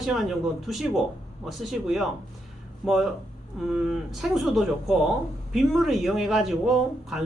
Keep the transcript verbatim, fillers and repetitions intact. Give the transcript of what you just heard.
시간 정도 두시고 뭐 쓰시고요. 뭐 음, 생수도 좋고 빗물을 이용해 가지고.